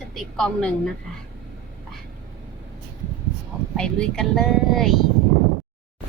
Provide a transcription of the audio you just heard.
ติกกองหนึ่งนะคะ ไปลุยกันเลย